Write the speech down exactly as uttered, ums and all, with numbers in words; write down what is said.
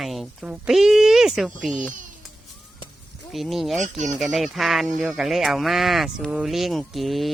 สู่ปีสู่ปี ปีนี้ยายกินก็ได้ผ่านอยู่ก็เลยเอามาสู่เลี้ยงกิ